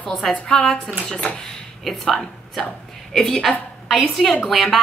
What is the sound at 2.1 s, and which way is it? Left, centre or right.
A woman's voice, centre.